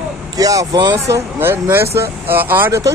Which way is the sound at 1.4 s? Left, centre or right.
Right.